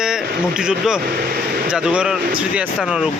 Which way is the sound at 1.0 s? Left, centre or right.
Right.